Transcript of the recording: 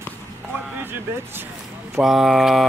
Court vision, bitch. Wow.